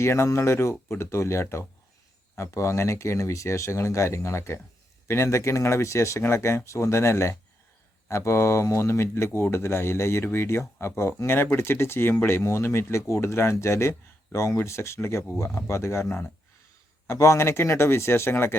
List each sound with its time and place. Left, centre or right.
0.0 s speech: left